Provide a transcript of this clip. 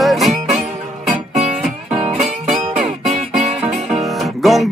Gonna